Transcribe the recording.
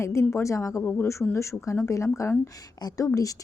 একদিন পর জামা কাপড়গুলো সুন্দর শুকানো পেলাম, কারণ এত বৃষ্টি।